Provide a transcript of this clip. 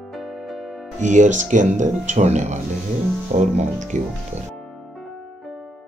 Years के अंदर छोड़ने वाले हैं और माउथ के ऊपर।